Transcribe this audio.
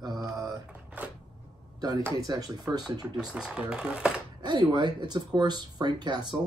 Donny Cates actually first introduced this character. Anyway, it's of course Frank Castle.